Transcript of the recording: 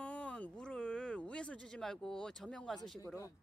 물을 위에서 주지 말고 저면관수식으로.